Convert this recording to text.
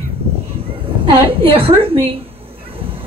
It hurt me.